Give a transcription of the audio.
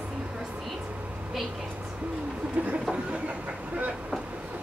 See her seat vacant.